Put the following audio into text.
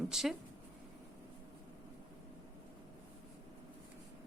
İçin.